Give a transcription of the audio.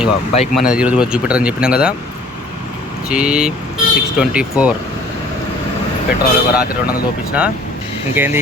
Bike మన ఈరోజు కూడా జూపిటర్ అని చెప్పినాం కదా, 624 పెట్రోల్ ఒక రాత్రి 200 చూపించిన. ఇంకేంది?